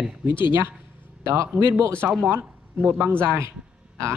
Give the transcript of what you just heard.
Quý anh chị nhá. Đó, nguyên bộ 6 món, một băng dài.